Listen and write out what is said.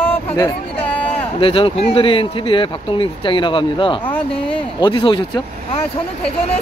반갑습니다. 네, 저는 공들인 TV의 박동민 국장이라고 합니다. 아, 네. 어디서 오셨죠? 아, 저는 대전에.